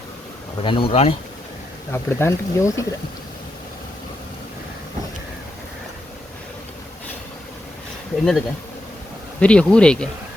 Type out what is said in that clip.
அப்போ ரெண்டு மூணு ராணி. அப்படித்தான் யோசிக்கிறேன். என்னதுக்கு? பெரிய கூரைக்கு.